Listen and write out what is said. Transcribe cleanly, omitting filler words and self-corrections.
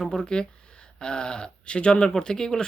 সম্পর্কে সে জন্মের পর থেকে এগুলো।